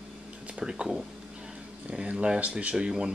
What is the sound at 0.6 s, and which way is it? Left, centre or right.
Speech, centre.